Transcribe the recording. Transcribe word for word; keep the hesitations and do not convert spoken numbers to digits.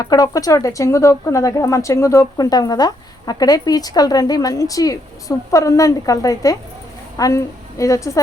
అక్కడ ఒక్క చోటే చెంగు దోపుకున్న దగ్గర, మనం చెంగు దోపుకుంటాం కదా, అక్కడే పీచ్ కలర్ అండి. మంచి సూపర్ ఉందండి కలర్ అయితే. అండ్ ఇది వచ్చేసరికి.